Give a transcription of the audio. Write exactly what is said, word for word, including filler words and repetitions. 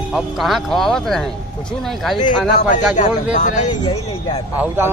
अब कहाँ खवावत रहे, कुछ नहीं, खाली खाना पर्चा जोड़ देते रहे। यही ले जाते।